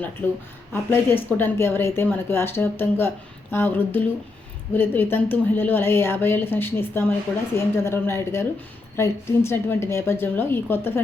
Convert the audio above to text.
Apply చేసుకోవడానికి ఎవరైతే మనకి రాష్ట్ర వ్యాప్తంగా వృద్ధులు, వితంతు మహిళలు, అలాగే 50 ఏళ్ళ పెన్షన్ ఇస్తామని కూడా సీఎం చంద్రబాబు నాయుడు గారు ప్రకటించినటువంటి నేపథ్యంలో ఈ కొత్త.